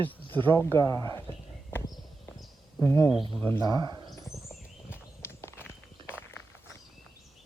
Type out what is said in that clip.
Jest droga główna.